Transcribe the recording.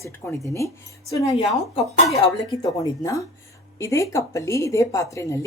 ಇಟ್ಕೊಂಡಿದ್ದೀನಿ. ಸೊ ನಾನು ಯಾವ ಕಪ್ಪಲ್ಲಿ ಅವಲಕ್ಕಿ ತೊಗೊಂಡಿದ್ನ, ಇದೇ ಕಪ್ಪಲ್ಲಿ, ಇದೇ ಪಾತ್ರೆಯಲ್ಲಿ.